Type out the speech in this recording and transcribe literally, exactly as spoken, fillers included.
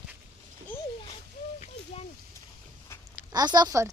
આ સફર.